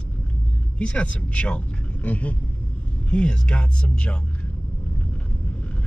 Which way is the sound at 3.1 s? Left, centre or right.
Left.